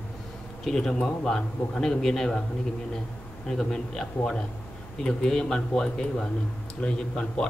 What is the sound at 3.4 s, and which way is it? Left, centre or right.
A man's voice, centre.